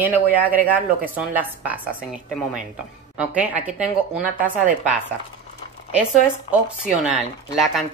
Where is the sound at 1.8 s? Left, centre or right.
Right.